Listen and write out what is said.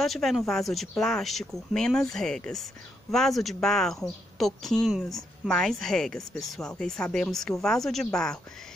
Ela tiver no vaso de plástico, menos regas. Vaso de barro, toquinhos, mais regas, pessoal. Porque sabemos que o vaso de barro